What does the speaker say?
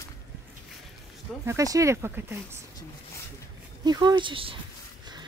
Что? На качелях покатаемся. Не хочешь?